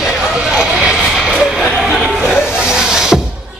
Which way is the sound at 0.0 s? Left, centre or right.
Centre.